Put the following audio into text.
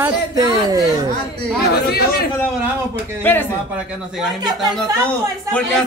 Pero todos colaboramos porque dijimos, para que nos sigas invitando a todos. Porque